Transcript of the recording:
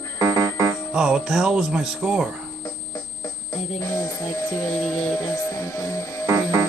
Oh, what the hell was my score? I think it was like 288 or something. 300.